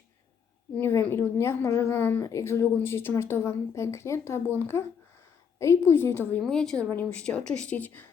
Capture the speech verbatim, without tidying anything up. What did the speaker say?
Nie wiem ilu dniach, może wam, jak za długo będziecie trzymać, to wam pęknie ta błonka. I później to wyjmujecie, normalnie musicie oczyścić.